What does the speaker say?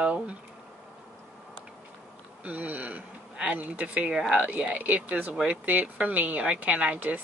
I need to figure out, yeah, if it's worth it for me, or can I just